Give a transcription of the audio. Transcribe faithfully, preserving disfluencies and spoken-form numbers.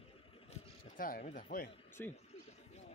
Ya está, la meta fue. Sí.